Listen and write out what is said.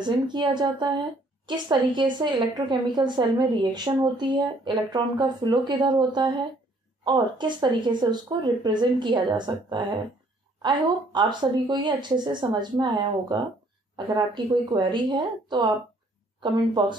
Represent किया जाता है, किस तरीके से इलेक्ट्रोकेमिकल सेल में रिएक्शन होती है, इलेक्ट्रॉन का फ्लो किधर होता है और किस तरीके से उसको रिप्रेजेंट किया जा सकता है। I hope आप सभी को ये अच्छे से समझ में आया होगा। अगर आपकी कोई क्वेरी है तो आप कमेंट बॉक्स।